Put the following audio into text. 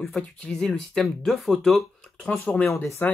Il faut utiliser le système de photos transformé en dessin.